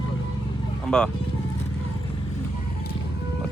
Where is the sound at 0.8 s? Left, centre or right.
Centre.